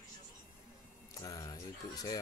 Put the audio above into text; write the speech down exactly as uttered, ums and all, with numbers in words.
Nah, itu saya.